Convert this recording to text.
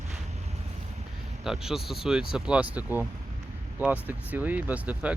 Так, що стосується пластику, пластик цілий, без дефектів.